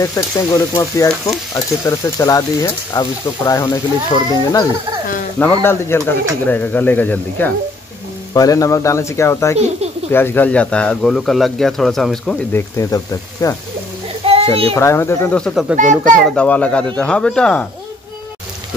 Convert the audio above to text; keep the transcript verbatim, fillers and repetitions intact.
देख सकते हैं गोलू कुमार प्याज को अच्छी तरह से चला दी है। अब इसको फ्राई होने के लिए छोड़ देंगे ना जी। हाँ। नमक डाल दीजिए हल्का सा, ठीक रहेगा, गलेगा जल्दी। क्या पहले नमक डालने से क्या होता है कि प्याज गल जाता है। गोलू का लग गया थोड़ा सा, हम इसको देखते हैं तब तक। क्या चलिए फ्राई होने देते हैं दोस्तों, तब तक गोलू का थोड़ा दवा लगा देते हैं। हाँ बेटा।